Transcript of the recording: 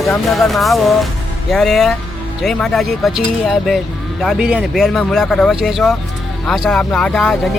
જામનગરમાં આવો ત્યારે જય માતાજી કચ્છી દાબેલી અને ભેલમાં મુલાકાત અવશ્ય લેશો. આ સર આપનો આભાર, ધન્યવાદ.